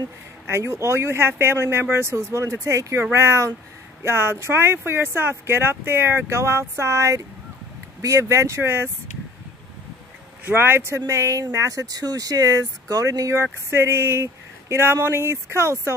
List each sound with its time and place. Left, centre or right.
0.5 s speech: right
10.4 s speech: right
11.1 s speech: right
13.4 s speech: right